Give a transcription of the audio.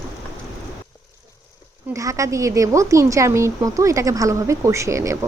ঢাকা দিয়ে দেব 3-4 মিনিট মতো, এটাকে ভালোভাবে কষিয়ে নেব।